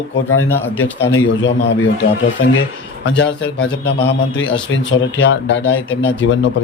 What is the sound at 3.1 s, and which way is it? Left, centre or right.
A man's voice, left.